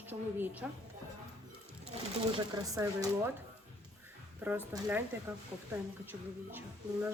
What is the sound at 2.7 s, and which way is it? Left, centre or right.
Speech, centre.